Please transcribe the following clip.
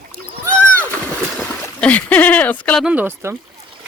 Iskaladın dostum.